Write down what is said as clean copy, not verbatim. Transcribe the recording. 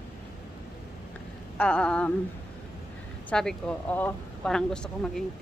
Sabi ko, oo, parang gusto ko maging